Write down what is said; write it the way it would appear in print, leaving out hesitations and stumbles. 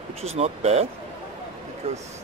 Which is not bad, because